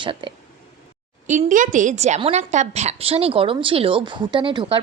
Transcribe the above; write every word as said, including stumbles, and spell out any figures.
সাথে। ইন্ডিয়াতে যেমন একটা ভ্যাপসানি গরম ছিল, ভুটানে ঢোকার।